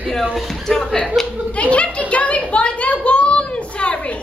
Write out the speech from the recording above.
You know, telepath. They kept it going by their wands, Harry.